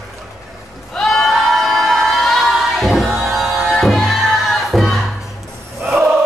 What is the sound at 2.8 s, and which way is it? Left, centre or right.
Music, centre.